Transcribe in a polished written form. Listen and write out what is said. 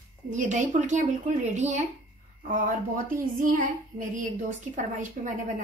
ये दही फुल्कियाँ बिल्कुल रेडी हैं और बहुत ही इजी हैं। मेरी एक दोस्त की फरमाइश पे मैंने बनाई।